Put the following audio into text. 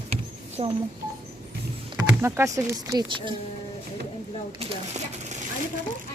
Цьому. На касовій стрічці.